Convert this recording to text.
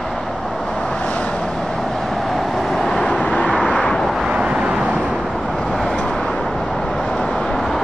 (no speech)